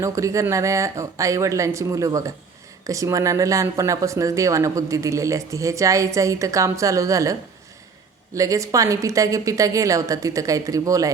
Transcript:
नोकरी करणाऱ्या आईवडिलांची मुलं बघा कशी मनानं लहानपणापासूनच देवानं बुद्धी दिलेली असते. ह्याच्या आईचा इथं काम चालू झालं, लगेच पाणी पिता पिता गेला होता तिथं काहीतरी बोलायला.